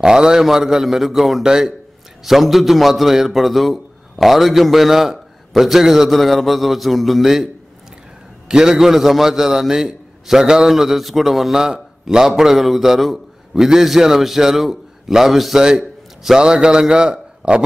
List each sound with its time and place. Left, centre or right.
0.0 s a man's voice: centre
2.2 s a man's voice: centre
8.5 s a man's voice: centre
16.3 s a man's voice: centre